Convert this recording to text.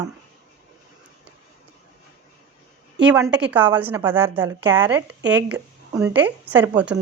ఈ వంటకి కావాల్సిన పదార్థాలు: క్యారెట్, ఎగ్ ఉంటే సరిపోతుంది.